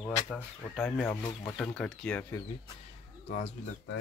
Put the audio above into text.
हुआ था, वो टाइम में हम लोग मटन कट किया फिर भी, तो आज भी लगता है।